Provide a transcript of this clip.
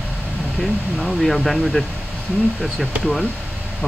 Okay, now we have done with the thing. Press F12.